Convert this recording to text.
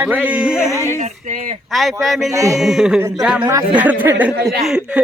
Hi family.